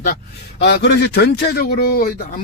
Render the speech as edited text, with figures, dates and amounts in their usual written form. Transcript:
그래서 전체적으로.